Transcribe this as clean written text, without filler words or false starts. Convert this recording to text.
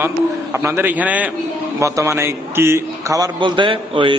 আপনাদের এখানে বর্তমানে কি খাবার বলতে ওই।